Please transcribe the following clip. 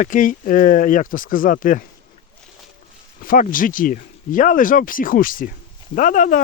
Такий, як то сказати, факт в житті. Я лежав в психушці. Да-да-да.